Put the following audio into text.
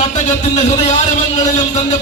തട്ടകത്തിന്റെ ഹൃദയാരവങ്ങളിലും തന്റെ.